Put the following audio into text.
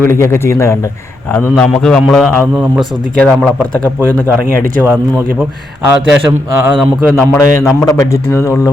വിളിക്കുകയൊക്കെ ചെയ്യുന്നത് കണ്ട്. അതൊന്നും അതൊന്നും നമ്മൾ ശ്രദ്ധിക്കാതെ നമ്മൾ അപ്പുറത്തൊക്കെ പോയി ഒന്ന് കറങ്ങി അടിച്ച് വന്ന് നോക്കിയപ്പോൾ അത്യാവശ്യം നമുക്ക് നമ്മുടെ ബഡ്ജറ്റിനുള്ള.